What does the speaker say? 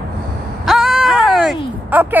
Ay! Okay.